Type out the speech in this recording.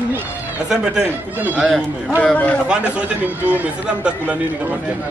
Asembe tena, kuja nikutume. Afande sote ni mtume. Sasa mtakula nini kama?